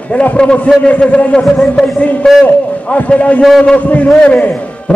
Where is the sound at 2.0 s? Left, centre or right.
Left.